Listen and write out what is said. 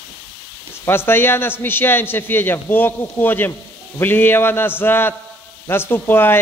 Постоянно смещаемся, Федя. В бок уходим. Влево, назад. Наступаем.